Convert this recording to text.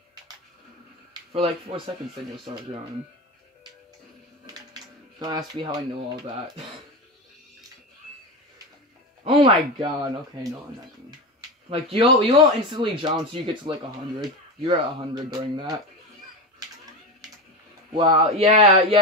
For like 4 seconds, then you'll start drowning. Don't ask me how I know all that. Oh my god, okay, no, I'm not gonna. Like, you won't instantly drown until you get to like 100. You're at 100 during that. Wow, yeah,